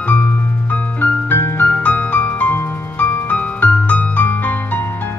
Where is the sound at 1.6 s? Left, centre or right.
Left.